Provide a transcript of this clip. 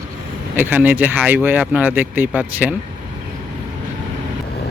এখানে যে হাইওয়ে আপনারা দেখতেই পাচ্ছেন।